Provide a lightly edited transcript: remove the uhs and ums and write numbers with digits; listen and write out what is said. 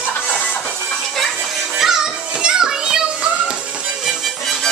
No, you.